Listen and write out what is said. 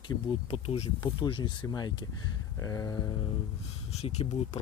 Які будуть потужні, потужні сімейки, які будуть.